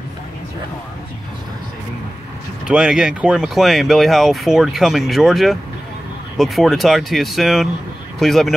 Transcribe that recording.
Dwayne, again, Corey McClain, Billy Howell Ford, Cumming, Georgia. Look forward to talking to you soon. Please let me know.